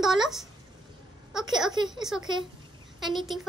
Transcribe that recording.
Dollars? Okay, it's okay. Anything for.